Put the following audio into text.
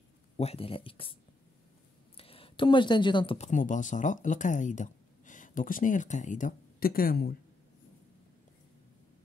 واحد على x. ثم نجي نطبق مباشرة القاعدة. Donc شنو هي القاعدة؟ تكامل.